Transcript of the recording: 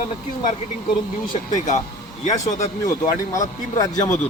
नक्कीच मार्केटिंग करून देऊ शकते का, या शोधात मी होतो आणि मला तीन राज्यामधून.